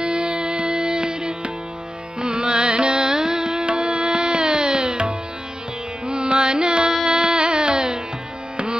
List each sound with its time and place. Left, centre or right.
0.0 s music: right
2.1 s carnatic music: right